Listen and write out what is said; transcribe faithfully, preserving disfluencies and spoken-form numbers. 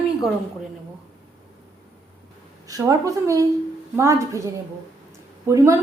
আমি গরম করে নেব। সবার প্রথমে মাছ ভেজে নেব। পরিমাণ।